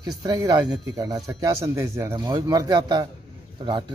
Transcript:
किस तरह की राजनीति करना चाहिए, क्या संदेश देना? मोहित मर जाता है तो डॉक्टर।